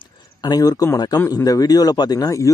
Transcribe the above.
அனைவருக்கும் வணக்கம். இந்த வீடியோவில் பார்த்தீங்கன்னா